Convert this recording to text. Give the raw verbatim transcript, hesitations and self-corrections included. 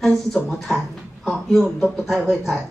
但是怎么弹？哦，因为我们都不太会弹。